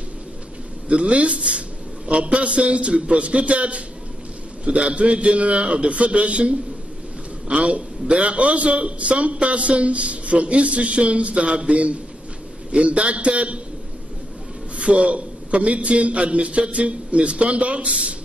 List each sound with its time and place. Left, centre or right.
0.8 s a man's voice: right
14.8 s a man's voice: right